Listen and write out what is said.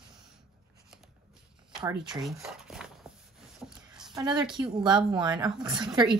Party tree. Another cute love one. Oh, looks like they're eating.